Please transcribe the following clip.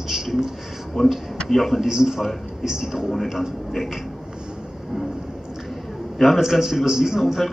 Stimmt. Und wie auch in diesem Fall ist die Drohne dann weg. Wir haben jetzt ganz viel über das Wiesenumfeld.